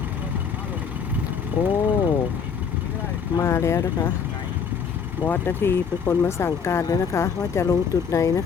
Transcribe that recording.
โอ้ มาแล้วนะคะ บอสนาทีเป็นคนมาสั่งการแล้วนะคะ ว่าจะลงจุดไหนนะ